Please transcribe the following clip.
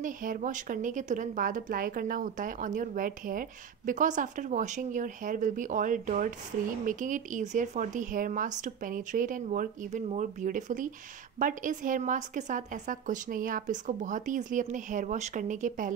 अपने hair wash करने के तुरंत बाद अप्लाई करना होता है on your wet hair, because after washing your hair will be all dirt free, making it easier for the hair mask to penetrate and work even more beautifully. But इस hair mask के साथ ऐसा कुछ नहीं है, आप इसको बहुत ही ईजिली अपने हेयर वॉश करने के पहले।